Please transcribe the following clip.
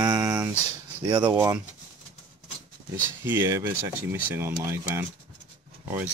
And the other one is here, but it's actually missing on my van. Or is